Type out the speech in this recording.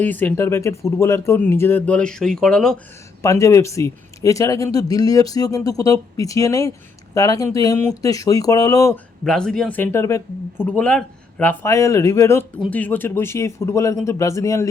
এই সেন্টার ব্যাকের ফুটবলারকেও নিজেদের দলে সই করালো পাঞ্জাব এফসি। এছাড়া কিন্তু দিল্লি এফসিও কিন্তু কোথাও পিছিয়ে নেই, তারা কিন্তু এই মুহূর্তে সই করালো Brazilian centre back footballer Rafael Ribeiro. 29 বছর বয়সী এই ফুটবলার কিন্তু ব্রাজিলিয়ান।